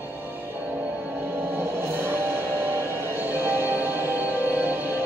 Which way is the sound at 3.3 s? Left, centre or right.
Right.